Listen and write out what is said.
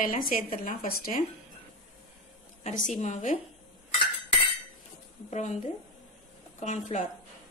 எல்லாம் சேர்த்துடலாம். ஃபஸ்ட்டு அரிசி மாவு, அப்புறம் வந்து கார்ன்ஃப்ளவர்.